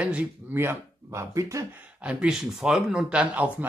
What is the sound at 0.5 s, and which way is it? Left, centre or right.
Speech, right.